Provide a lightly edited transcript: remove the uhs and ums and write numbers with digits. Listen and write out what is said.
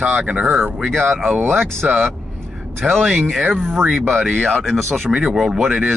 Talking to her. We got Alexa telling everybody out in the social media world what it is.